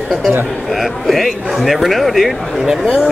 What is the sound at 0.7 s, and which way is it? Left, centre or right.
Speech, centre.